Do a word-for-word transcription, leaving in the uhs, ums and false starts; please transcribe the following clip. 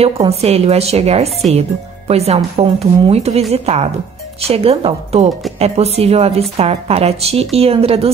Meu conselho é chegar cedo, pois é um ponto muito visitado. Chegando ao topo, é possível avistar Paraty e Angra dos.